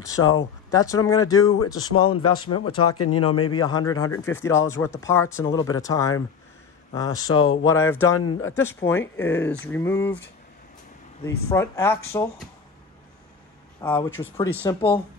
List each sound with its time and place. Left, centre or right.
0.2 s speech: left
0.7 s speech: centre
1.8 s speech: left
3.5 s speech: centre
7.3 s speech: left
7.6 s speech: centre
8.2 s speech: left
8.5 s speech: centre
11.2 s speech: centre
13.7 s speech: centre
14.2 s speech: centre